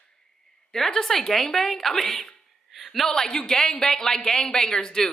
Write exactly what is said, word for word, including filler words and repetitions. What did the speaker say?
Did I just say gangbang? I mean, no, like you gangbang, like gangbangers do.